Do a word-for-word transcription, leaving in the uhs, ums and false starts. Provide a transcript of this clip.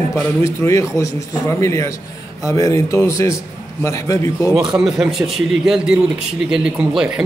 Para nuestros hijos, nuestras familias. A ver, entonces, مرحبا بكم. واخا ما فهمتش هادشي اللي قال، ديروا داكشي اللي قال لكم، الله يرحم.